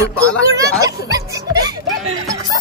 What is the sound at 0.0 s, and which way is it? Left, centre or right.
Music, centre.